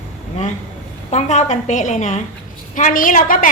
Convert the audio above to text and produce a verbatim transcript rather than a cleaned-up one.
นะต้องเท่ากันเป๊ะเลยนะ คราวนี้เราก็แบ่ง